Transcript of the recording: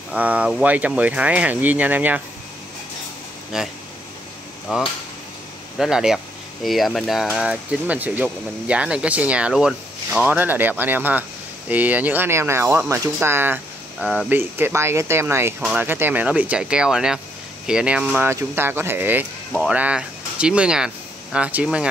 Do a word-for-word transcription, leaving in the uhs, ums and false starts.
À, quay một trăm mười Thái hàng zin nha anh em nha. Này. Đó. Rất là đẹp. Thì mình à, chính mình sử dụng mình dán lên cái xe nhà luôn. Đó, rất là đẹp anh em ha. Thì những anh em nào á, mà chúng ta à, bị cái bay cái tem này hoặc là cái tem này nó bị chảy keo rồi anh em, thì anh em à, chúng ta có thể bỏ ra chín mươi ngàn, à, chín mươi ngàn.